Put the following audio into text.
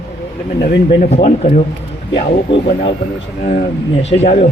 એટલે મેં નવીનભાઈને ફોન કર્યો કે આવો કોઈ બનાવ બન્યો છે ને મેસેજ આવ્યો.